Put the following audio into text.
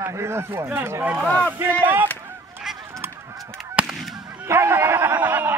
Look at this one. Bob, get Bob.